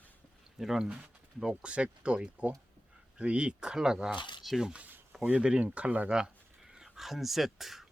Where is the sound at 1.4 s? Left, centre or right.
Centre.